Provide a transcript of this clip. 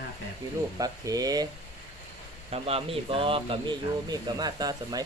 วิรูปักเข ถามว่ามีบ่ ก็มีอยู่ มีก็มาแต่สมัย